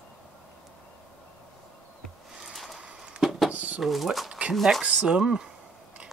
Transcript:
So what connects them?